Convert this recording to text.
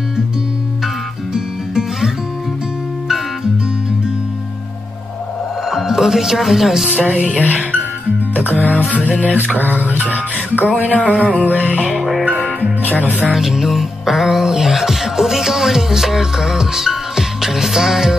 We'll be driving down the state, yeah. Looking around for the next crowd, yeah. Going our own way, trying to find a new route, yeah. We'll be going in circles, trying to find a